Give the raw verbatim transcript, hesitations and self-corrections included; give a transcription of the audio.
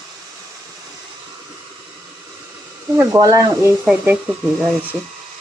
গলার এই সাইডটা একটু ভিজা বেশি।